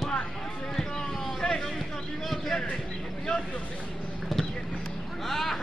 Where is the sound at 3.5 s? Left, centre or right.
Left.